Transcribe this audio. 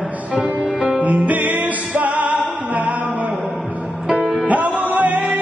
These 5 hours, I will.